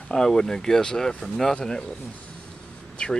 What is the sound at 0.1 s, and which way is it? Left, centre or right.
Speech, centre.